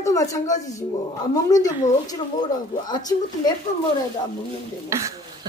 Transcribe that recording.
또 마찬가지지 뭐. 안 먹는데 뭐 억지로 먹으라고. 아침부터 몇 번 먹으라 해도 안 먹는데 뭐.